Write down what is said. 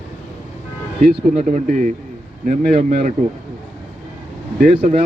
తీసుకున్నటువంటి నిర్ణయం మేరకు దేశవ్యాప్తంగా.